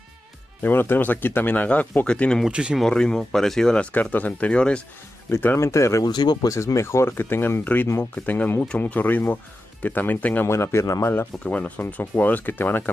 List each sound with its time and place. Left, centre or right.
0.6 s speech: left
2.4 s speech: centre
2.8 s speech: centre
5.3 s speech: left
6.0 s speech: left
6.5 s speech: left
10.5 s speech: left
11.3 s speech: centre